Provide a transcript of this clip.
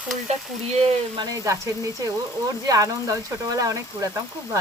ফুলটা কুড়িয়ে মানে গাছের নিচে ওর যে আনন্দ, আমি ছোটোবেলায় অনেক কুড়াতাম, খুব ভালো।